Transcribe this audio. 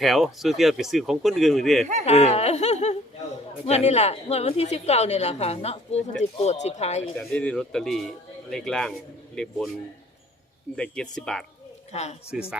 ถวซื้อเที่ยวไปซื้อของคนอื่นเด้ ค่ะ งวดนี้ล่ะงวดวันที่19นี่ล่ะค่ะเนาะปู่เพิ่นสิโปรดสิพายอีก อาจารย์ได้ลอตเตอรี่เลขล่างเลขบนได้70 บาท ค่ะ ซื้อ